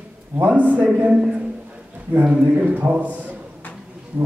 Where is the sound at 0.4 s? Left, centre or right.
Right.